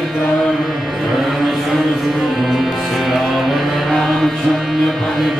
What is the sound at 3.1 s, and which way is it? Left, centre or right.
Music, centre.